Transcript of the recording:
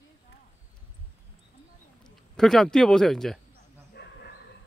그렇게 한번 뛰어보세요, 이제.